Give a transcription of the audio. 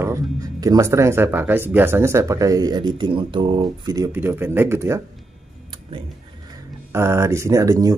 KineMaster yang saya pakai, biasanya saya pakai editing untuk video-video pendek gitu ya. Nah, ini. Di sini ada new